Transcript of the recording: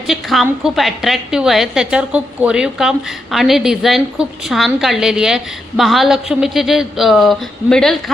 त्याचे खांब खूप अट्रॅक्टिव्ह आहेत. त्याच्यावर खूप कोरीव काम आणि डिझाईन खूप छान काढलेली आहे. महालक्ष्मीचे जे मिडल.